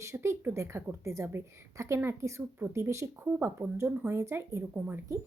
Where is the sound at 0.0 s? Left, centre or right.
Right.